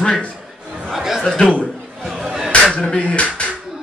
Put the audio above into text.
Rich. Let's do it. Pleasure to be here.